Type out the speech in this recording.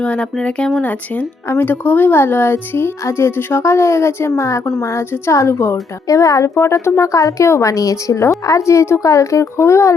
আপনারা কেমন আছেন? আমি তো খুবই ভালো আছি। আর যেহেতু সকাল হয়ে গেছে, মা এখন বানাচ্ছে হচ্ছে আলু পরোটা। এবার আলু পরোটা তো মা কালকেও বানিয়েছিল, আর যেহেতু কালকের খুবই ভালো।